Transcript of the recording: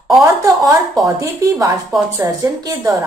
और तो और पौधे भी वाष्पोत्सर्जन के दौरान।